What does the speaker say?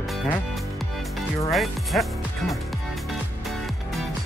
Huh? You all right? Huh? Come on.